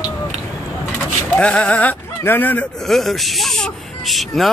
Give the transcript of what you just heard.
No, no, no. Shh, shh, no.